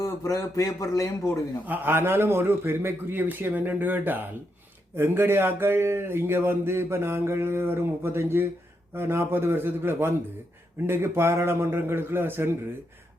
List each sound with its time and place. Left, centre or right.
0.0 s speech: left
1.6 s a man's voice: right